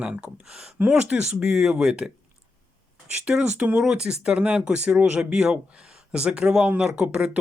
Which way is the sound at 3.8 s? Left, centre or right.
Centre.